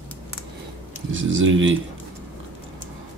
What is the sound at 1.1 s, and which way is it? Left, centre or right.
Speech, right.